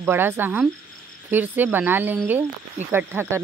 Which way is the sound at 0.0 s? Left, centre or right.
Centre.